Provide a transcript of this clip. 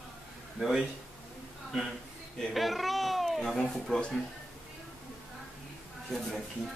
2, 1. Errou! Errou! Já vamos pro próximo. Deixa eu abrir aqui.